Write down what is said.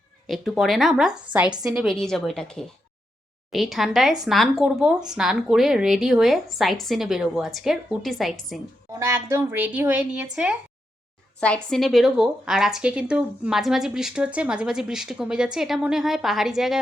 একটু পরে না আমরা সাইট সিনে বেরিয়ে যাবো এটা খেয়ে। এই ঠান্ডায় স্নান করব, স্নান করে রেডি হয়ে সাইট সিনে বেরোবো। আজকের উটি সাইট সিন। ওনা একদম রেডি হয়ে নিয়েছে, সাইট সিনে বেরোবো। আর আজকে কিন্তু মাঝে মাঝে বৃষ্টি হচ্ছে, মাঝে মাঝে বৃষ্টি কমে যাচ্ছে। এটা মনে হয় পাহাড়ি জায়গায়।